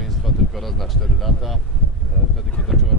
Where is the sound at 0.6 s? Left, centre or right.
Centre.